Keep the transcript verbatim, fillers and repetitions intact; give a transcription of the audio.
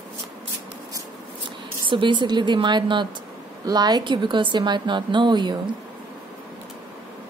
So basically they might not like you because they might not know you.